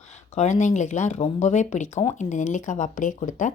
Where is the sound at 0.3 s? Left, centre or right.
Left.